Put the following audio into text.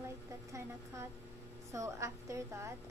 Like that kind of cut. So after that,